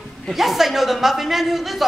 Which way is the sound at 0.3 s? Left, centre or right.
Centre.